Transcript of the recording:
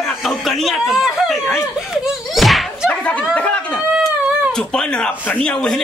कहू कनिया के मारतै हैं। देखा कि ना? चुप न आप कनिया ओहने।